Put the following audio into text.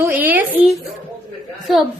Is? Is soap.